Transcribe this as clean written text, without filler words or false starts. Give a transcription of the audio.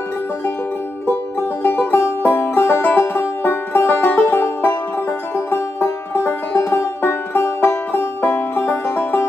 (no speech)